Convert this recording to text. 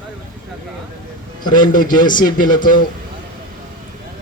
రెండు జేసీబీలతో.